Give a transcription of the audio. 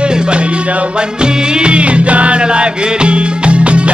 भरी जवानी जान लाग री।